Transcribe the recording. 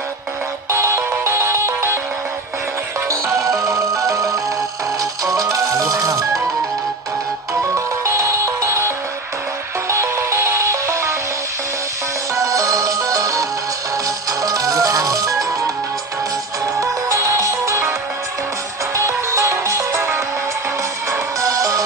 Wow. Wow.